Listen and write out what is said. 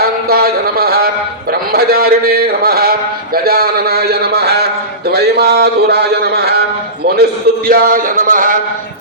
అంతాయ నమః, బ్రహ్మచారిణే నమః, గజాననాయ నమః, ద్వైమాతురాయ నమః, మునిస్తుత్యాయ నమః.